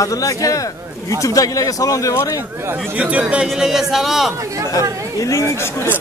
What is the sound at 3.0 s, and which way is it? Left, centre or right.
Speech, right.